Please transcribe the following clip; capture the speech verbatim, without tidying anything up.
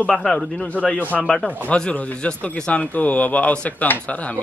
बाख्राहरू दिनुहुन्छ दाइ यो फार्मबाट? हजुर हजुर, जस्तो किसानको अब आवश्यकता अनुसार हामी।